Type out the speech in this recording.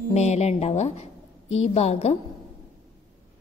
മേലെ ഉണ്ടാവുക. ഈ ഭാഗം.